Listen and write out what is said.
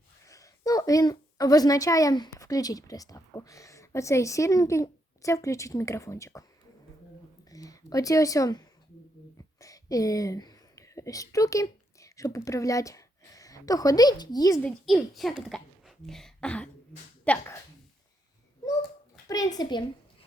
Ну, він обозначає включить приставку. Оцей сіренький, це включить мікрофончик. Оці ось штуки, щоб управляти. То ходить, їздить і всяке таке. Ага, так. Ну, в принципі,